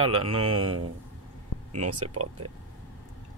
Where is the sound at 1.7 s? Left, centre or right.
Right.